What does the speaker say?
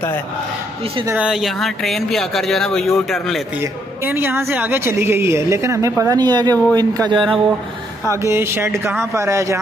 है। इसी तरह यहाँ ट्रेन भी आकर जो है ना वो यू टर्न लेती है। ट्रेन यहाँ से आगे चली गई है, लेकिन हमें पता नहीं है कि वो इनका जो है ना वो आगे शेड कहाँ पर है जहाँ।